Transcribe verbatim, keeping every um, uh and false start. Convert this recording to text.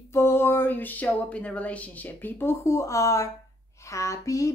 Before you show up in a relationship. People who are happy.